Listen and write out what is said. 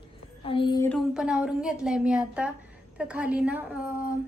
आणि रूम पण आवरून घेतला आहे मी आता. तर खाली ना.